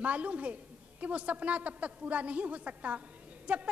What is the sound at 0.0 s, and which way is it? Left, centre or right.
Speech, right.